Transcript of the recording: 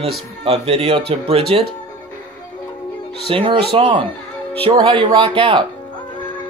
This video to Bridget. Sing her a song. Show her how you rock out.